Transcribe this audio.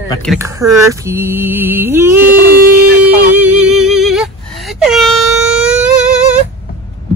About to get a coffee.